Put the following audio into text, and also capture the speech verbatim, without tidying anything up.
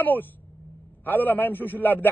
ناموس. هذول ما يمشوش الا بدعم.